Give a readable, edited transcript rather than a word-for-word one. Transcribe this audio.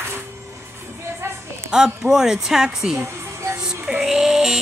Up roared a taxi. Scream!